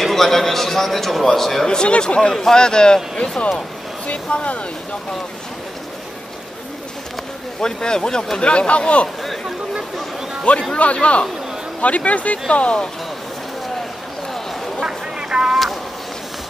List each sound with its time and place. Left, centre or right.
0.0 s a man's voice: centre
2.0 s a man's voice: left
4.1 s speech: left
7.6 s a man's voice: left
8.4 s speech: left
10.7 s speech: left
12.4 s speech: left
14.9 s vehicle: right